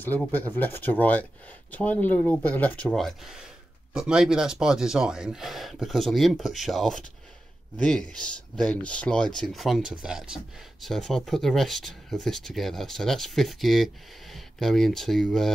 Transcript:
A little bit of left to right, tiny little bit of left to right, but maybe that's by design, because on the input shaft this then slides in front of that. So if I put the rest of this together, so that's fifth gear going into